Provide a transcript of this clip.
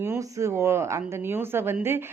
அந்த நியூஸை வந்து.